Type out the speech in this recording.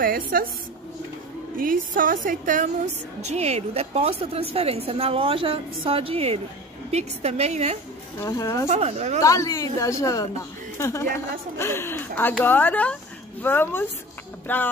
Peças. E só aceitamos dinheiro, depósito ou transferência. Na loja, só dinheiro. Pix também, né? Uhum. Falando, vai falando. Tá linda, Jana. E a nossa Agora, vamos para